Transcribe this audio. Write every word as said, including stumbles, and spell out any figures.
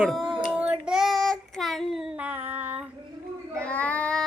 കണ്ണാ.